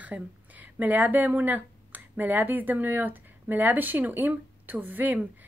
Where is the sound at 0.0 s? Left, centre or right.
Right.